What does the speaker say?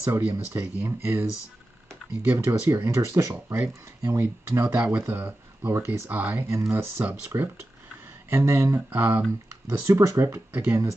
Sodium is taking is given to us here, interstitial, right? And we denote that with a lowercase I in the subscript. And then the superscript, again, is